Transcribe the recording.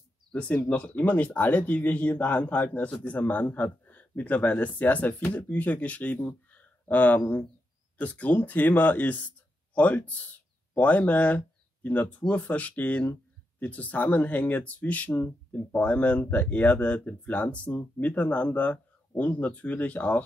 Das sind noch immer nicht alle, die wir hier in der Hand halten. Also dieser Mann hat mittlerweile sehr, sehr viele Bücher geschrieben. Das Grundthema ist Holz, Bäume, die Natur verstehen, die Zusammenhänge zwischen den Bäumen, der Erde, den Pflanzen miteinander und natürlich auch